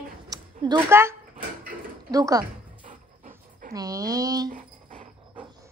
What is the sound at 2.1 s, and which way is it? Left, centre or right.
Speech, centre.